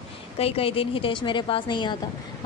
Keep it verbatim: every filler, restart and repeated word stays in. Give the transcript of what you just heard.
कई कई दिन हितेश मेरे पास नहीं आता।